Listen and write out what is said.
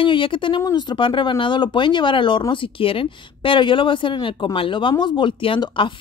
Ya que tenemos nuestro pan rebanado, lo pueden llevar al horno si quieren, pero yo lo voy a hacer en el comal. Lo vamos volteando a